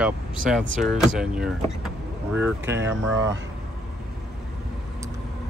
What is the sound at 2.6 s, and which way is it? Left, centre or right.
Speech, right.